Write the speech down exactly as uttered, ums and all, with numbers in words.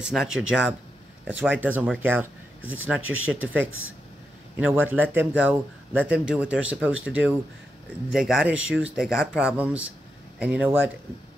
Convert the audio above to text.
It's not your job. That's why it doesn't work out, 'cause it's not your shit to fix. You know what? Let them go. Let them do what they're supposed to do. They got issues. They got problems. And you know what?